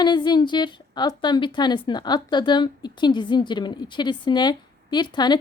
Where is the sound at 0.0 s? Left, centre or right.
Centre.